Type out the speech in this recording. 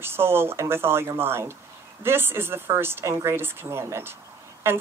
Soul, and with all your mind. This is the first and greatest commandment. And